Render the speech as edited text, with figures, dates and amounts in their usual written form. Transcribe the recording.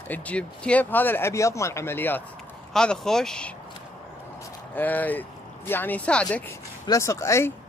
تجيب tape هذا الأبيض مال العمليات، هذا خوش يعني يساعدك لصق اي.